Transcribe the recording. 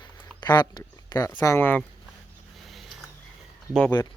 ขาดกะสร้างว่าบ่เบิด